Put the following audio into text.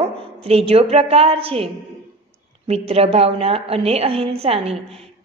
ત્રીજો પ્રકાર છે મિત્ર ભાવના અને અહિંસાની.